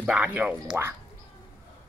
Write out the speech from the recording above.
Barị ụwa.